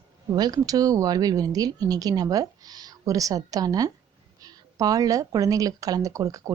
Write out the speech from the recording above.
Welcome to வாழ்வில் விருந்தில். இன்றைக்கி நம்ம ஒரு சத்தான பாலில் குழந்தைங்களுக்கு கலந்து கொடுக்கக்கூடிய.